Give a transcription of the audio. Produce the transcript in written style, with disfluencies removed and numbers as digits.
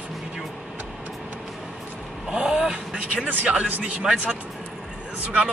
Video. Oh, ich kenne das hier alles nicht. Meins hat sogar noch.